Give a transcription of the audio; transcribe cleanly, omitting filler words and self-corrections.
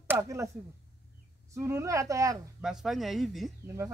Kila siku. Si ununue hata yako. Basi fanya hivi. Nimefanya.